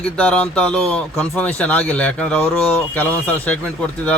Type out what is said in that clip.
ಇದ್ದಾರೋ ಅಂತಲೂ ಕನ್ಫರ್ಮೇಷನ್ ಆಗಿಲ್ಲ. ಯಾಕಂದ್ರೆ ಅವರು ಕೆಲವೊಂದು ಸಲ ಸ್ಟೇಟ್ಮೆಂಟ್ ಕೊಡ್ತಿದ್ದಾರೆ.